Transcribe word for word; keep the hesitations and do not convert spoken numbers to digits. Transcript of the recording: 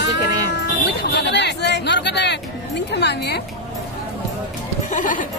Norok kade. Ning khamami.